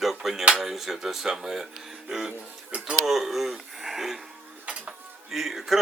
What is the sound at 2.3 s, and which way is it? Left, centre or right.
Music, right.